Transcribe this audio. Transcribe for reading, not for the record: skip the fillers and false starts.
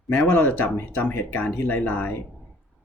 แม้ว่าเราจะจำเหตุการณ์ที่ร้ายๆ